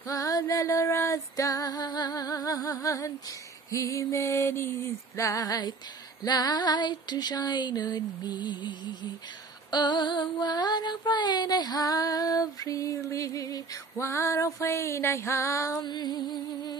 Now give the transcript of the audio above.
What the Lord has done. He made his light to shine on me. Oh, what a friend I have, really. What a friend I have.